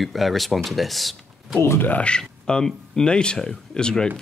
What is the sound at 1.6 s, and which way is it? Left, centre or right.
Speech, left.